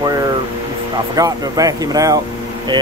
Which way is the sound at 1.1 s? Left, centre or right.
Centre.